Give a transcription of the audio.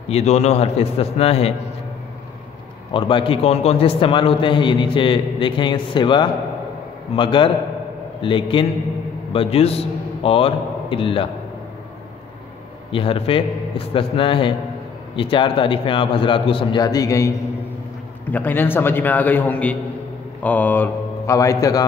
ये दोनों हर्फ इस्तिस्ना हैं। और बाकी कौन कौन से इस्तेमाल होते हैं ये नीचे देखेंगे, सिवा, मगर, लेकिन, बजुज़ और इल्ला, ये हर्फ इस्तिस्ना है। ये चार तारीफ़ें आप हज़रात को समझा दी गई, यकीनन समझ में आ गई होंगी। और क़वायद का काम।